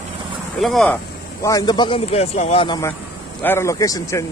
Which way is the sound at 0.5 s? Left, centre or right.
Centre.